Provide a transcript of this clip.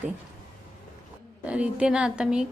तर इथे ना आता मी.